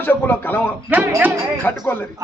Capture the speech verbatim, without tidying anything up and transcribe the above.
చెప్పులో కలం కట్టుకోలేదు.